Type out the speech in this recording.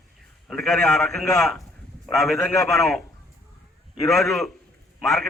అందుకని ఆ రకంగా ఆ విధంగా మనం ఈరోజు మార్కెట్.